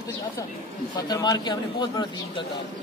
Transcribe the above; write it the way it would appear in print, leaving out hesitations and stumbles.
अच्छा, पत्थर मार के हमने बहुत बड़ा दीन का काम।